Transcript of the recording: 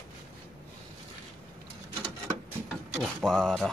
Parah.